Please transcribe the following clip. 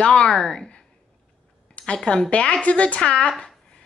Yarn. I come back to the top.